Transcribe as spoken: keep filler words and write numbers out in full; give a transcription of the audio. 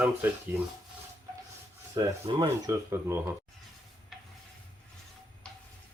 Сатін. Все, немає нічого складного.